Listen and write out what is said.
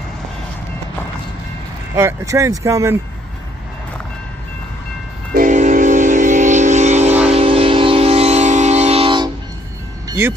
All right, the train's coming. UP.